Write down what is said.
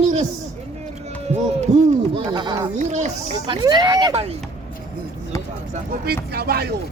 Ramirez. For two by Ramirez. Kupit kabayo.